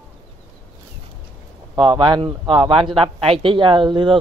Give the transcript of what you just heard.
បានស្ដាប់ឯកតិចឮ។